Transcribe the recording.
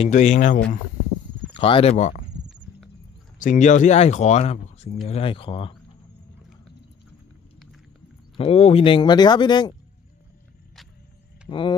ตัวเองนะครับผม ขอไอ้ได้บอก สิ่งเดียวที่ไอ้ขอนะครับ สิ่งเดียวที่ไอ้ขอ โอ้พี่เน่งสวัสดีครับพี่เน่ง โอ้